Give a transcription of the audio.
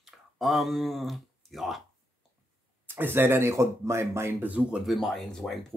Ja. Es sei denn, ihr kommt mein Besuch und will mal so einen